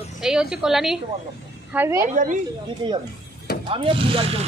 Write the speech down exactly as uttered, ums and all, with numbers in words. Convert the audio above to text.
এই হচ্ছে কল্যাণী হাইওয়ে। আমি।